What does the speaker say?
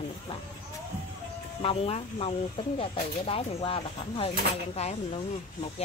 Các bạn. Mông á, mông tính ra từ cái đáy này qua là khoảng hơn 2 găng tay của mình luôn nha. Một.